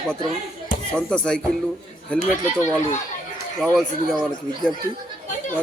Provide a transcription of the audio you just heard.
పత్రం, సొంత సైకిళ్ళు, హెల్మెట్లతో వాళ్ళు రావాల్సిందిగా వాళ్ళకి విజ్ఞప్తి.